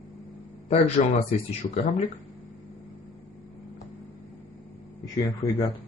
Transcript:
Также у нас есть еще кораблик. Еще один фрегат.